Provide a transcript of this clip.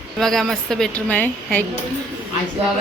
बघा, मस्त बेडरूम आहे.